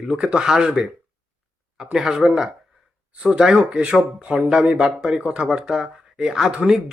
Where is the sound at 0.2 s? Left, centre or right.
Centre.